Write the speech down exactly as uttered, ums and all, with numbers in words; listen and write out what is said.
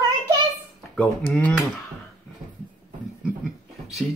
Her a kiss. Go. Mm. She.